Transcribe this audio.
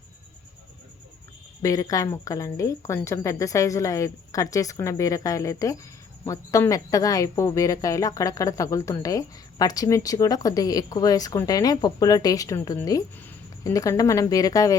బీరకాయ ముక్కలండి. కొంచెం పెద్ద సైజులో కట్ చేసుకున్న బీరకాయలు అయితే మొత్తం మెత్తగా అయిపోవు, బీరకాయలు అక్కడక్కడ తగులుతుంటాయి. పచ్చిమిర్చి కూడా కొద్దిగా ఎక్కువ వేసుకుంటేనే పప్పులో టేస్ట్ ఉంటుంది. ఎందుకంటే మనం బీరకాయ.